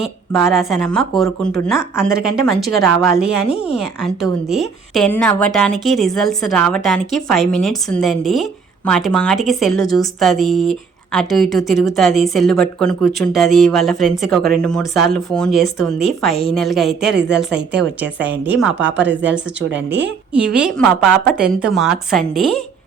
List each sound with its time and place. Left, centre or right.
0.0 s a woman's voice: centre
17.2 s a woman's voice: right
17.5 s a woman's voice: centre